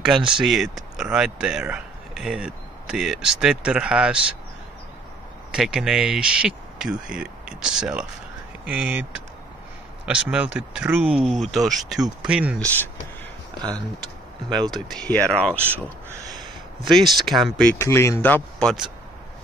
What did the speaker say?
You can see it right there. The stator has taken a shit to itself. It has melted through those two pins and melted here also. This can be cleaned up, but